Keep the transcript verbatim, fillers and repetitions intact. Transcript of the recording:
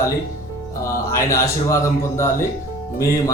ఆ, ఆయన ఆశీర్వాదం పొందాలి. మీ.